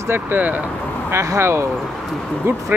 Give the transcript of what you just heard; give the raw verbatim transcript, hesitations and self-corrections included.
That uh, I have good friends.